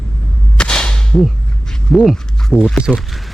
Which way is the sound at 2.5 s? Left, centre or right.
Left.